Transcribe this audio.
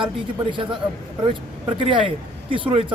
RTची परीक्षेचा प्रवेश प्रक्रिया आहे ती सुरळीत.